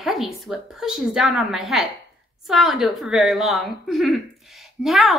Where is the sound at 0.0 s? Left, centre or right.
Centre.